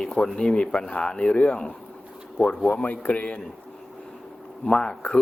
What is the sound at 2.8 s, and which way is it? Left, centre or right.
Speech, left.